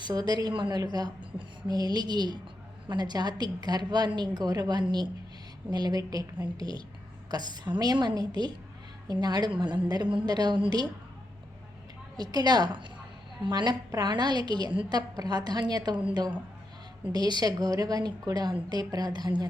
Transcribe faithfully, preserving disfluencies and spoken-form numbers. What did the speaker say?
సోదరీమణులుగా మెలిగి మన జాతి గర్వాన్ని, గౌరవాన్ని నిలబెట్టేటువంటి ఒక సమయం అనేది ఈనాడు మనందరి ముందర ఉంది. ఇక్కడ మన ప్రాణాలకి ఎంత ప్రాధాన్యత ఉందో దేశ గౌరవానికి కూడా అంతే ప్రాధాన్యత.